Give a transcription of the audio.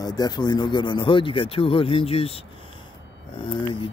Definitely no good on the hood. You got two hood hinges. You